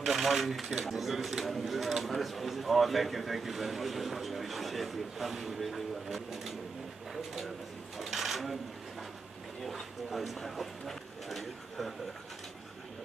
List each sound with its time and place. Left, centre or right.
0.0 s speech: centre
8.0 s speech: centre
9.6 s speech: centre